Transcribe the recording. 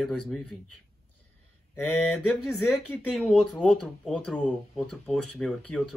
2020. Devo dizer que tem um outro post meu aqui, outro.